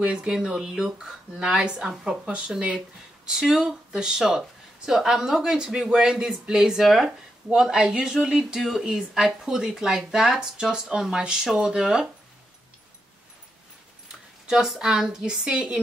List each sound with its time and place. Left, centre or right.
0.0 s speech: right
0.3 s speech: centre
6.8 s speech: centre
8.5 s speech: centre
14.5 s speech: centre